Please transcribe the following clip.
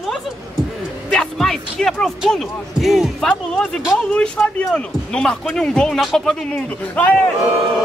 Desce mais, que é profundo. Fabuloso igual o Luiz Fabiano. Não marcou nenhum gol na Copa do Mundo. Aê!